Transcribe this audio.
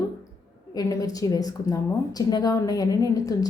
ఎండుమిర్చి వేసుకుందాము. చిన్నగా ఉన్నాయని నేను.